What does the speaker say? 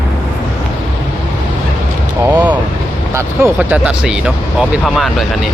อ๋อ ตัดเขาจะตัดสีเนาะอ๋อมีผ้าม่านด้วยคันนี้